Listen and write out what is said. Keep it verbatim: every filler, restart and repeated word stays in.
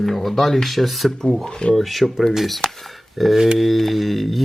Нього. Далі ще сипух, е, що привіз. Е,